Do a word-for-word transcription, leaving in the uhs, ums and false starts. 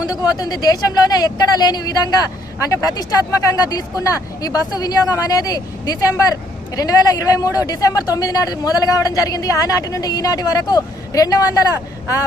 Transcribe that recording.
ముందుకు పోతుంది. దేశంలోనే ఎక్కడ లేని విధంగా, అంటే ప్రతిష్టాత్మకంగా తీసుకున్న ఈ బస్సు వినియోగం అనేది డిసెంబర్ రెండు వేల ఇరవై మూడు డిసెంబర్ తొమ్మిది నాడు మొదలు కావడం జరిగింది. ఆనాటి నుండి ఈనాటి వరకు రెండు వందల.